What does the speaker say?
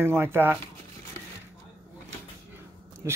Like that. Just